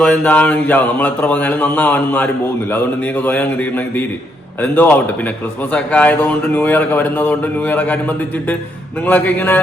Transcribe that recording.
എന്താണെങ്കിൽ ചാവും. നമ്മൾ എത്ര പറഞ്ഞാലും നന്നാവാനൊന്നും ആരും പോകുന്നില്ല. അതുകൊണ്ട് നീ സ്വയം അങ്ങ് തീരണമെങ്കിൽ തീര്, അതെന്തോ ആവട്ടെ. പിന്നെ ക്രിസ്മസ് ഒക്കെ ആയതുകൊണ്ട് ന്യൂ ഇയർ ഒക്കെ വരുന്നതുകൊണ്ട് ന്യൂ ഇയർ ഒക്കെ അനുബന്ധിച്ചിട്ട് നിങ്ങളൊക്കെ ഇങ്ങനെ